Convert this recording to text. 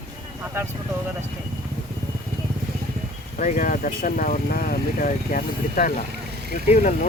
ಮಾತಾಡಿಸ್ಬಿಟ್ಟು ಹೋಗೋದಷ್ಟೇ. ಈಗ ದರ್ಶನ್ ಅವ್ರನ್ನ ಮೀಟ್ ಯಾರನ್ನೂ ಬಿಡ್ತಾ ಇಲ್ಲ. ನೀವು ಟಿವಿನಲ್ಲಿ.